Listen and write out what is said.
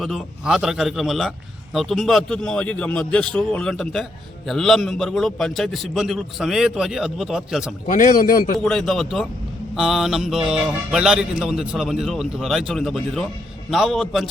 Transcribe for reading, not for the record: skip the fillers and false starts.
ಅದು ಆ ಥರ ಕಾರ್ಯಕ್ರಮ ಅಲ್ಲ. ನಾವು ತುಂಬ ಅತ್ಯುತ್ತಮವಾಗಿ ಗ್ರಾಮ ಅಧ್ಯಕ್ಷರು ಒಳಗೊಂಡಂತೆ ಎಲ್ಲ ಮೆಂಬರ್ಗಳು, ಪಂಚಾಯತಿ ಸಿಬ್ಬಂದಿಗಳು ಸಮೇತವಾಗಿ ಅದ್ಭುತವಾದ ಕೆಲಸ ಮಾಡಿ. ಕೊನೆಯದು ಒಂದೇ ಒಂದು ಕೂಡ ಇದ್ದವತ್ತು ನಮ್ಮದು ಬಳ್ಳಾರಿಯಿಂದ ಒಂದು ಸಲ ಬಂದಿದ್ದರು, ಒಂದು ರಾಯಚೂರಿಂದ ಬಂದಿದ್ದರು. ನಾವು ಅವತ್ತು.